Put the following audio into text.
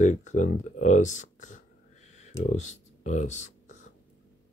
Second ask, first ask.